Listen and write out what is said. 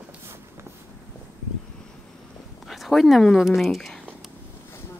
Hát hogy nem unod még?